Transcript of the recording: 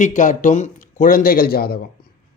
காட்டும் குழந்தைகள் ஜாதகம்.